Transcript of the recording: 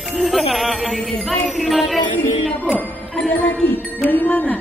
Oke, baik, terima kasih Singapura. Ada lagi dari mana?